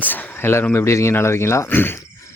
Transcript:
எல்லோரும் எப்படி இருக்கீங்க? நல்லா இருக்கீங்களா?